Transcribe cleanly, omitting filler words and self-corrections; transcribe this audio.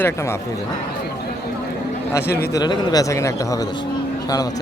একটা মাপ হয়ে যাবে, 80-র ভিতরে হলে কিন্তু বেচা কিনা একটা হবে দর্শক। ষাঁড় বাচ্চা।